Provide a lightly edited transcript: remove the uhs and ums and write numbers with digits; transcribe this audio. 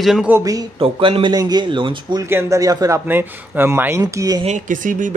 जिनको भी टोकन मिलेंगे लॉन्च पूल के अंदर या फिर आपने माइन किए हैं किसी भी।